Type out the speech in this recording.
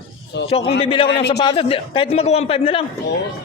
So kung bibili ako ng sapatos, kahit mag 1.5 na lang. Oo.